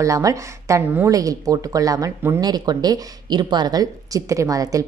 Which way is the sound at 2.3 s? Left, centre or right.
Right.